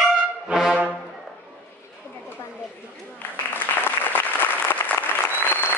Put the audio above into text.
Está tocando.